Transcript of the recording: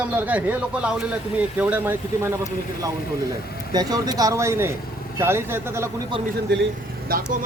जमणार काय? हे लोक लावलेले आहे तुम्ही केवढ्या महिने, किती महिन्यापासून इकडे लावून ठेवलेले आहे, त्याच्यावरती कारवाई नाही. 40 आहे तर त्याला कुणी परमिशन दिली? दाखव.